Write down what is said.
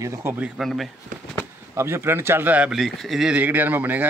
ये देखो brick print में अब ये प्रिंट चल रहा है ब्लिक, ये रेक डिजाइन में बनेगा।